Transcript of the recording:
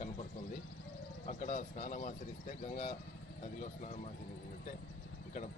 కనపడుతుంది. అక్కడ స్నానం ఆచరిస్తే, గంగా నదిలో స్నానం ఆచరించినట్టే ఇక్కడ.